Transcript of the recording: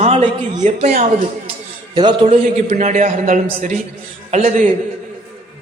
நாளைக்கு எப்பயாவது ஏதாவது தொழுகைக்கு பின்னாடியாக இருந்தாலும் சரி, அல்லது